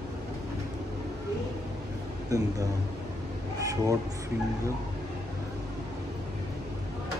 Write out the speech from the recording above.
ഇതെന്താ? Short finger.